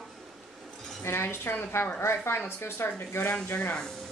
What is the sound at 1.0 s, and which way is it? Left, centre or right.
Speech, left.